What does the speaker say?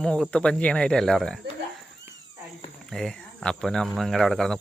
മുഖത്ത് പഞ്ച് ചെയ്യണ കാര്യമല്ല പറഞ്ഞ. അപ്പനും അമ്മയും കൂടെ അവിടെ കിടന്ന്.